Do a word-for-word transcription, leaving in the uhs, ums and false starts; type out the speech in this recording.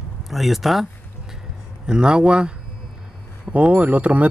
Ahí está, en agua, o el otro método.